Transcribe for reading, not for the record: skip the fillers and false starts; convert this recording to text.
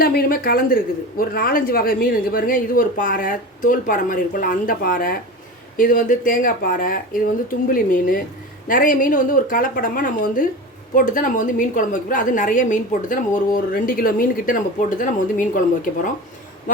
எல்லா மீனுமே கலந்துருக்குது. ஒரு 4-5 வகை மீன் இருக்குது பாருங்கள். இது ஒரு பாறை, தோல் பாறை மாதிரி இருக்கும்ல அந்த பாறை. இது வந்து தேங்காய் பாறை, இது வந்து தும்புலி மீன். நிறைய மீன் வந்து ஒரு கலப்படமாக நம்ம வந்து போட்டு தான் நம்ம வந்து மீன் குழம்பு வைக்க போகிறோம். அது நிறைய மீன் போட்டு தான் நம்ம ஒரு 2 கிலோ மீன் கிட்ட நம்ம போட்டு தான் நம்ம வந்து மீன் குழம்பு வைக்க போகிறோம்.